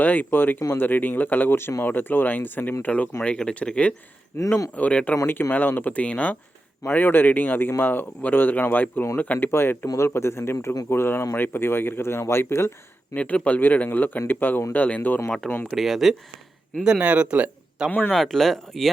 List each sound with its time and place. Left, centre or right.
0.0 s a man's voice: left
4.4 s speech: left
4.7 s speech: left
5.2 s speech: left
6.8 s a man's voice: left
9.5 s a man's voice: left
13.1 s a man's voice: left
15.7 s speech: centre
16.8 s speech: centre
18.1 s speech: centre